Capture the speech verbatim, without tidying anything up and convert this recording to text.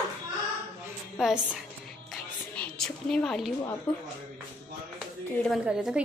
बस गाइस मैं छुपने वाली हूँ अब, गेट बंद कर देता हूँ।